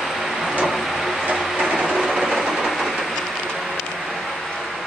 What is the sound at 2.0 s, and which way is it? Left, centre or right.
Train, centre.